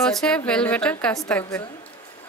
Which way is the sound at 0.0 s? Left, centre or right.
Centre.